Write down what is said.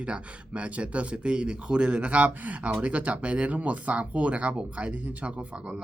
ที่ทางแมนเชสเตอร์ซิตี้อีกหนึ่งคู่ได้เลยนะครับเอาวันนี้ก็จัดไปเน้นทั้งหมด 3 คู่นะครับผมใครที่ชื่นชอบก็ฝากกดไล